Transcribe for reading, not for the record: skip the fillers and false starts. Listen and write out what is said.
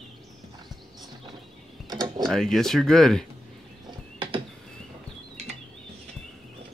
I guess you're good.